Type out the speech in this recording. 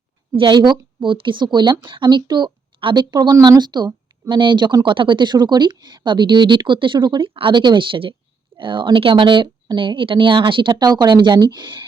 যাই হোক, বহুত কিছু কইলাম। আমি একটু আবেগপ্রবণ মানুষ তো, মানে যখন কথা কইতে শুরু করি বা ভিডিও এডিট করতে শুরু করি, আবেগে ভেসে যায়। অনেকে আমারে মানে এটা নিয়ে হাসি ঠাট্টাও করে, আমি জানি।